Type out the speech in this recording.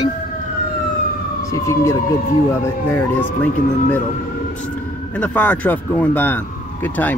See if you can get a good view of it. There it is, blinking in the middle. And the fire truck going by. Good time.